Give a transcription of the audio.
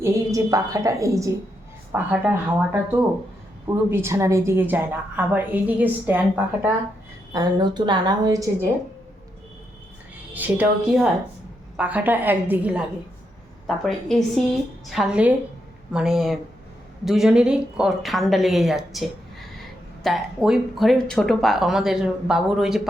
এই যে পাখাটা, এই যে পাখাটার হাওয়াটা তো পুরো বিছানার এদিকে যায় না। আবার এইদিকে স্ট্যান্ড পাখাটা নতুন আনা হয়েছে যে, সেটাও কী হয়, পাখাটা একদিকে লাগে। তারপরে এসি ছাড়লে মানে দুজনেরই ঠান্ডা লেগে যাচ্ছে। তা ওই ঘরে ছোটো আমাদের বাবুর ওই যে।